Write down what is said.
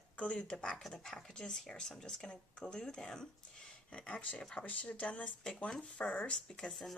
Glued the back of the packages here, so I'm just going to glue them. And actually, I probably should have done this big one first because then